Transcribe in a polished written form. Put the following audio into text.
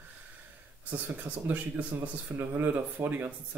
Was das für ein krasser Unterschied ist und was das für eine Hölle davor die ganze Zeit.